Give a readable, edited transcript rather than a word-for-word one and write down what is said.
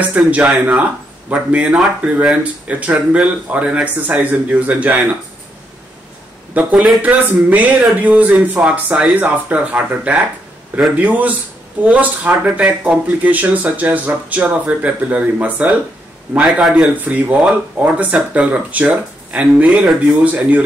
Angina, but may not prevent a treadmill or an exercise-induced angina. The collaterals may reduce infarct size after heart attack, reduce post-heart attack complications such as rupture of a papillary muscle, myocardial free wall or the septal rupture, and may reduce aneurysm.